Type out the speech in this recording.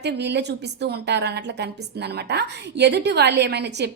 వీళ్ళే చూపిస్తూ ఉంటారు అన్నట్లు కనిపిస్తుంది అనమాట. ఎదుటి వాళ్ళు ఏమైనా